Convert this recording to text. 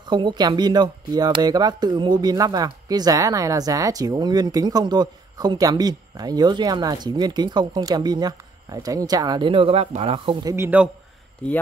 Không có kèm pin đâu. Thì về các bác tự mua pin lắp vào. Cái giá này là giá chỉ có nguyên kính không thôi, không kèm pin. Đấy, nhớ cho em là chỉ nguyên kính không, không kèm pin nhá. Đấy, tránh tình trạng là đến nơi các bác bảo là không thấy pin đâu. Thì em.